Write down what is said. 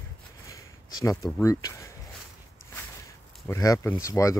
It's not the root. What happens, why the